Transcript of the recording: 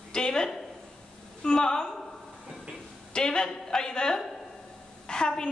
David? Mom? David, are you there? Happy